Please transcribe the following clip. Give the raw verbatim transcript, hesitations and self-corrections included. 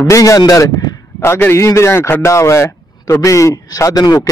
बींगे अंदर अगर इंद्रिया खड्डा हुआ है तो भी साधन को।